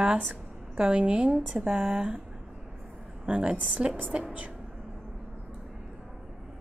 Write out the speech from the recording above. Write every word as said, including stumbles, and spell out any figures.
Just going into there, and I'm going to slip stitch.